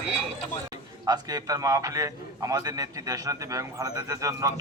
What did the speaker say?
আজকে ইফতার মাহফিলে আমাদের নেত্রী দেশনেত্রী বেগম খালেদা জিয়ার জন্য।